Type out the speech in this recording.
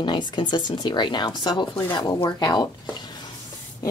Nice consistency right now, so hopefully that will work out.